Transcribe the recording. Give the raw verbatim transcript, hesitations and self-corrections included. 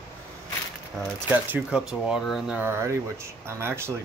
Uh, it's got two cups of water in there already, which I'm actually